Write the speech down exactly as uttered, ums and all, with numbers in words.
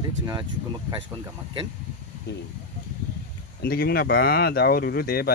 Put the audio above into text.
Chinga chugumak price kon gamatken. Indi gimuna ba daw ruru de.